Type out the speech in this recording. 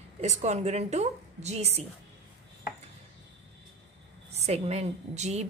Is congruent to GC. Segment GB.